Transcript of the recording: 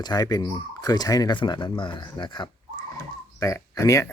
ใช้เป็นเคยใช้ในลักษณะนั้นมานะครับ แต่อันเนี้ย